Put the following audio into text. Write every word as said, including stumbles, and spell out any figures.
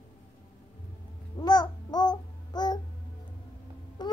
B B B.